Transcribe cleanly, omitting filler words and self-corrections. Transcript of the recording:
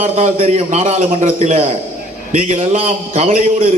பார்த்தால் தெரியும், நாடாளுமன்றத்தில் நீங்கள் எல்லாம் கவலையோடு.